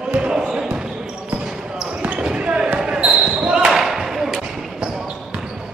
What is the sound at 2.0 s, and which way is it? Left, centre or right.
Basketball bounce, right.